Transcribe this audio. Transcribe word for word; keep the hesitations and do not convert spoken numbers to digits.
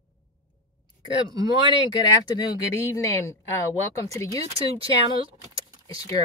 Good morning, good afternoon, good evening. Uh, welcome to the YouTube channel. It's your girl.